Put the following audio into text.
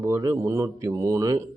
303.